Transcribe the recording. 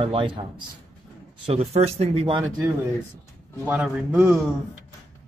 Lighthouse. So the first thing we want to do is we want to remove